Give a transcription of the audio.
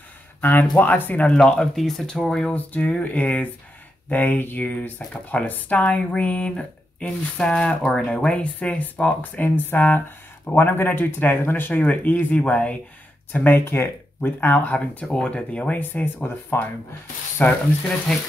And what I've seen a lot of these tutorials do is they use like a polystyrene insert or an Oasis box insert. But what I'm going to do today is I'm going to show you an easy way to make it without having to order the Oasis or the foam. So I'm just going to take